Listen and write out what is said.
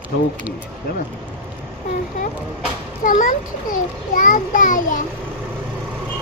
Tavuk yiyiş, değil mi? Hı hı. Tamam ki ya.